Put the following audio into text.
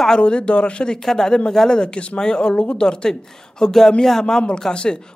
Carooday doorashadii ka dhacday magaalada Kismaayo oo lagu doortay hogaamiyaha maamulkaasi.